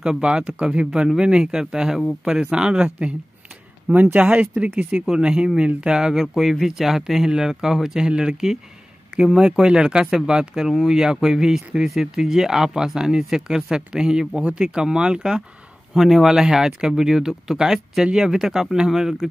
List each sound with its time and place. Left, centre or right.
0.0 s speech: centre
3.9 s speech: right
5.0 s speech: centre